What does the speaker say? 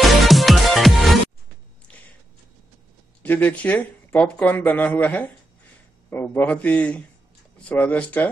ये देखिए पॉपकॉर्न बना हुआ है, वो बहुत ही स्वादिष्ट है।